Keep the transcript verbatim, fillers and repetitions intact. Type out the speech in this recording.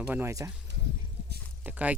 बनवायचा. तर काय.